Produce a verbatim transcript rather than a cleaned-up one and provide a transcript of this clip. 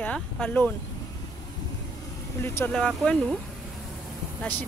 Alone. Ulitolewa kwenu na shida.